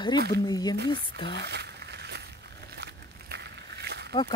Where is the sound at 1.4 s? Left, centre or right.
Right.